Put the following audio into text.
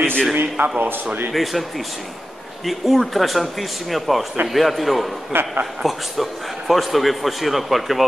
Apostoli. Dei santissimi, gli ultrasantissimi apostoli, beati loro, posto che fossero qualche volta.